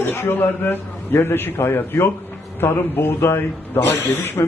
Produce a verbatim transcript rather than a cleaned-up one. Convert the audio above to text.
Yaşıyorlardı. Yerleşik hayat yok. Tarım, buğday daha gelişmemiş.